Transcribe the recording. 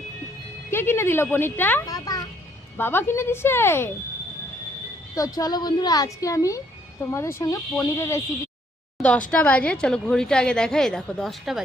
কে কিনে দিল পনিরটা? বাবা। বাবা কিনে দিছে। তো চলো বন্ধুরা, আজকে আমি তোমাদের সঙ্গে পনিরের রেসিপি। 10টা বাজে, চলো ঘড়িটা আগে দেখাই। দেখো 10টা বাজে।